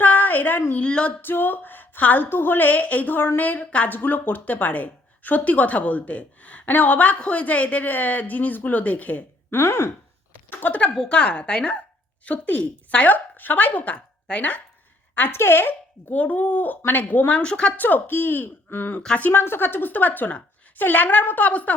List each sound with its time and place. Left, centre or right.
0.0 s a sound: left
0.8 s a woman's voice: left
1.2 s a sound: left
2.2 s a woman's voice: left
9.5 s speech: left
10.5 s speech: left
10.9 s a woman's voice: centre
15.3 s a woman's voice: left
17.4 s a woman's voice: left
17.7 s a woman's voice: left